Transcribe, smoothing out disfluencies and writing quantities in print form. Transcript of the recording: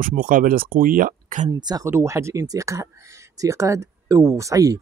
مقابلات قوية كنتاخذوا واحد الانتقاد وصعيب.